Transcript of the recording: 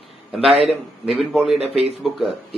എന്തായാലും നിവിൻ പോളിയുടെ ഫേസ്ബുക്ക്.